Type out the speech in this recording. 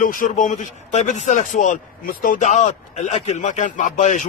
وشربه ومدري. طيب بدي أسألك سؤال، مستودعات الأكل ما كانت معبايه؟